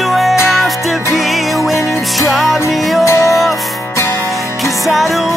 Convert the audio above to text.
Do I have to be when you drop me off? 'Cause I don't.